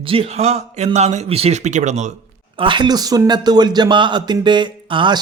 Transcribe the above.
ജിഹ എന്നാണ് വിശേഷിപ്പിക്കപ്പെടുന്നത്. അഹ്ലുസുന്നത്ത് വൽ ജമാഅത്തിന്റെ.